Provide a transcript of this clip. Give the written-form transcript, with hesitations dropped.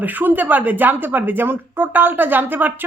শুনতে পারবে, জানতে পারবে, যেমন টোটালটা জানতে পারছো।